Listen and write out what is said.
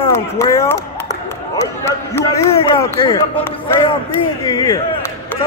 Down, 12. You big out there. Say I'm big in here.